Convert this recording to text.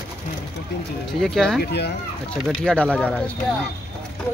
इसमें तीन चीज़। अच्छा, ये क्या है? गठिया है। अच्छा, गठिया डाला जा रहा है इसमें ना।